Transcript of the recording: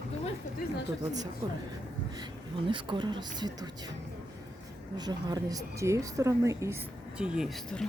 Тут от сакури. Вони скоро розцвітуть. Дуже гарні з тієї сторони і з тієї сторони.